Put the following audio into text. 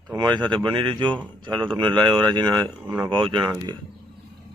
તો અમારી સાથે બની રહેજો. ચાલો, તમને લાઈવ હરાજીના હમણાં ભાવ જણાવીએ.